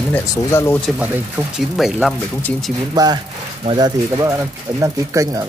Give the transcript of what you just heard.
Liên hệ số Zalo trên màn hình 0975 709 943. Ngoài ra thì các bác ấn đăng ký kênh ở.